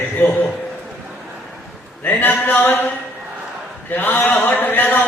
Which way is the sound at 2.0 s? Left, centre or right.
Left.